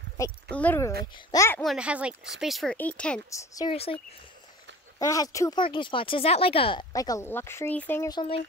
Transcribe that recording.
Like, literally. That one has, like, space for 8 tents. Seriously? And it has 2 parking spots. Is that like a luxury thing or something?